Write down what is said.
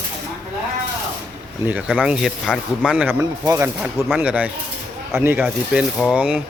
อันนี้ก็กำลังเห็ดผานขุดมันนะครับ มันพอกันผานขุดมันก็ได้ อันนี้ก็สิเป็นของ